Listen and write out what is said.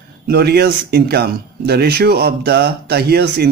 Noria's income. The ratio of the Tahia's